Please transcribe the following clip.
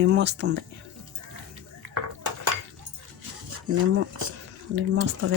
నిమ్ము వస్తుంది, నిమ్ము వస్తుంది.